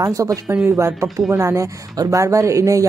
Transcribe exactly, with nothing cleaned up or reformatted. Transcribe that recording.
पाँच सौ पचपनवीं बार पप्पू बनाने हैं और बार बार इन्हें।